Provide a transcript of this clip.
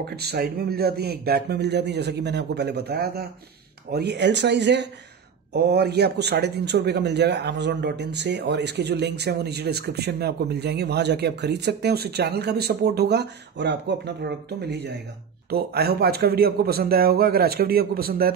Pocket side में मिल जाती है, एक बैक में मिल जाती है, जैसा कि मैंने आपको पहले बताया था। और ये एल साइज़ है और ये आपको 350 रुपये का मिल जाएगा Amazon.in से। और इसके जो लिंक्स हैं वो नीचे डिस्क्रिप्शन में आपको मिल जाएंगे, वहाँ जाके आप खरीद सकते हैं। उससे चैनल का भी सपोर्ट होगा और आपको अपना प्रोडक्ट तो मिल ही जाएगा। तो I hope आज का वीडियो आपको पसंद आया होगा। अगर आज का वीडियो आपको पसंद आया।